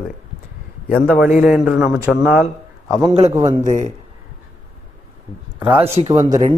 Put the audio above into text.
எந்த வழியில் என்று நம்ம சொன்னால் அவங்களுக்கு வந்து ராசிக்கு வந்து 2.